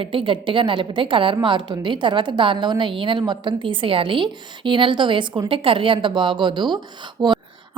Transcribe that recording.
పెట్టి గట్టిగా నలిపితే కలర్ మారుతుంది. తర్వాత దానిలో ఉన్న ఈనెలు మొత్తం తీసేయాలి. ఈనెలతో వేసుకుంటే కర్రీ అంత బాగోదు.